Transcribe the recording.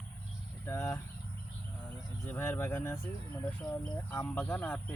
এটা যে ভাইয়ের বাগানে আছি ওনার আসলে আম বাগান আর।